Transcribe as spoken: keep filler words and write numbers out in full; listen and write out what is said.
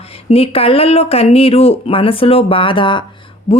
నీ కళ్ళల్లో కన్నీరు, మనసులో బాధ.